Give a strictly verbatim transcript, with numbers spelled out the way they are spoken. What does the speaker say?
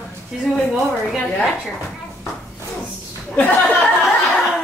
She's moving over. We gotta catch her.